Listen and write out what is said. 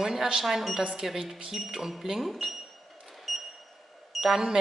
Erscheinen und das Gerät piept und blinkt. Dann